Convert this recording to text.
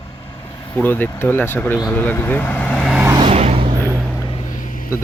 পুরো দেখতে হলে আশা করি ভালো লাগবে। তো।